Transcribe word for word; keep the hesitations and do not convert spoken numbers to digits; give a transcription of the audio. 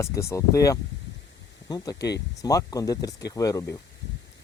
Без кислоти. Ну, такий смак кондитерських виробів.